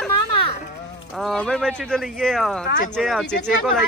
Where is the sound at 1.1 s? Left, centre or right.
Centre.